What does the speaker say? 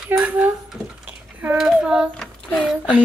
Careful, careful.